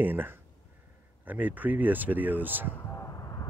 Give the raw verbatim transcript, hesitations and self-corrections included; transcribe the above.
I made previous videos.